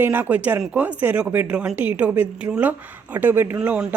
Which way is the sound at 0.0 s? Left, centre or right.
Right.